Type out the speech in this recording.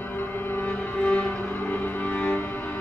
(no speech)